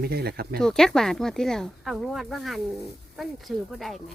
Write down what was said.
ไม่ใช่เหรอครับแม่ ถูกจักบาทงวดที่แล้ว เอางวดว่าหันมันซื้อบ่ได้แหม